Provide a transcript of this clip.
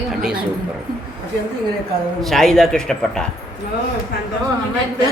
അടി സൂപ്പർ. ഷായിദാക്ക് ഇഷ്ടപ്പെട്ട?